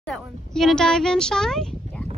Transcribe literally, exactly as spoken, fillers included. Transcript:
That one. You gonna dive in, Shy? Yeah.